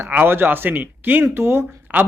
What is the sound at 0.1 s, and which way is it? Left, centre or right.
A man's voice, right.